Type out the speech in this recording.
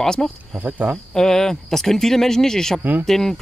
Spaß macht. Perfekt, ja. Das können viele Menschen nicht. Ich habe den